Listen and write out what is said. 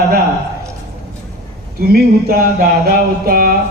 दादा तुम्ही होता, दादा होता.